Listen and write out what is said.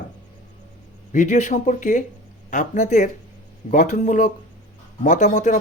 Video সম্পর্কে আপনাদের গঠনমূলক মতামতের।